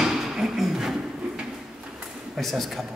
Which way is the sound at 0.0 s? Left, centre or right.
Centre.